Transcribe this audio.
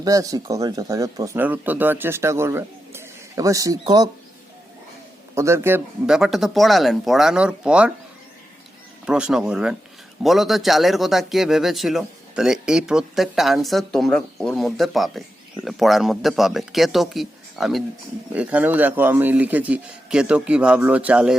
আর শিক্ষকের যথাযথ প্রশ্নের উত্তর দেওয়ার চেষ্টা করবে। এবার শিক্ষক ওদেরকে ব্যাপারটা তো পড়ালেন, পড়ানোর পর প্রশ্ন করবেন, বলো তো চালের কথা কে ভেবেছিল? তাহলে এই প্রত্যেকটা আনসার তোমরা ওর মধ্যে পাবে, পড়ার মধ্যে পাবে। কেতকী, আমি এখানেও দেখো আমি লিখেছি কেতকী ভাবলো চালের।